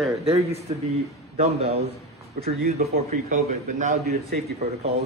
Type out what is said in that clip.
There used to be dumbbells, which were used before pre-COVID, but now due to safety protocols,